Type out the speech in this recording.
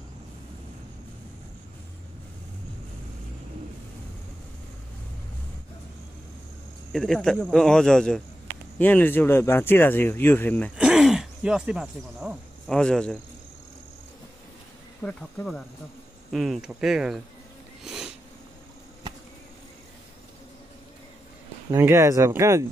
यता हजुर हजुर, यहाँनिर चाहिँ एउटा भाँचिरहेको छ यो फ्रेममा। यो अस्ति भाँचेको होला हो। हजुर हजुर, पुरा ठक्कै पो गएको त। ठक्कै गएको छ। नाङ्गै आएछ अब कहाँ।